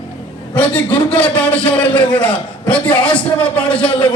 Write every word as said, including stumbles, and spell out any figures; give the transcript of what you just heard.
ప్రతి గురుకుల పాఠశాలల్లో కూడా, ప్రతి ఆశ్రమ పాఠశాలలో.